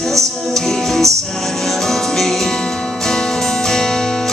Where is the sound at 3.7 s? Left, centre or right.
Centre.